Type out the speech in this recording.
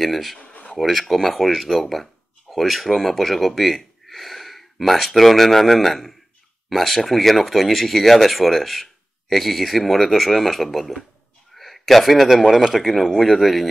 Έλληνες, χωρίς κόμμα, χωρίς δόγμα, χωρίς χρώμα, όπως έχω πει. Μας τρώνε έναν έναν. Μας έχουν γενοκτονήσει χιλιάδες φορές. Έχει χυθεί μωρέ τόσο αίμα στον Πόντο. Και αφήνεται μωρέ μας το κοινοβούλιο το ελληνικό.